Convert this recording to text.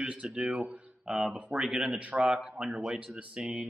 To do before you get in the truck on your way to the scene.